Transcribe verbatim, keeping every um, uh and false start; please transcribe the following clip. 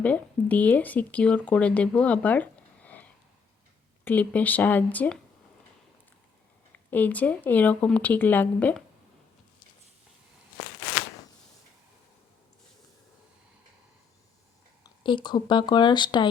দিয়ে সিকিওর করে দেব আবার ক্লিপের সাহায্যে। এই যে এরকম ঠিক লাগবে। এই খোপা করার স্টাইল।